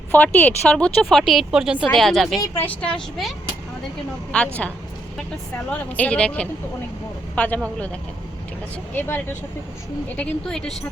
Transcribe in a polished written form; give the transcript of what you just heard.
48, সর্বোচ্চ 48 পর্যন্ত দেওয়া যাবে। এই প্রাইসটা আসবে, আমাদেরকে নক দিলে। আচ্ছা। একটা সালোয়ার এবং এই যে দেখেন। কিন্তু অনেক বড়। পাজামাগুলো দেখেন, ঠিক আছে। এবার এটার সাথে খুব সুন্দর, এটা কিন্তু এটার সাথে।